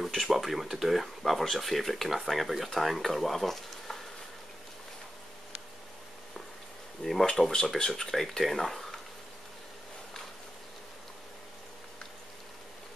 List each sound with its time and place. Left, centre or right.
0.0 s speech: centre
7.0 s speech: left
7.6 s speech: centre